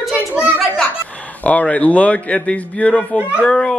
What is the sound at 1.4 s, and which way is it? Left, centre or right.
A man's voice, left.